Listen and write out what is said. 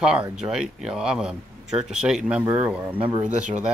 Cards, right? You know, I'm a Church of Satan member or a member of this or that.